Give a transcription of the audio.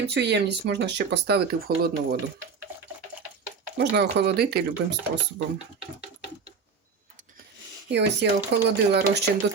Цю ємність можна ще поставити в холодну воду. Можна охолодити любим способом. І ось я охолодила розчин до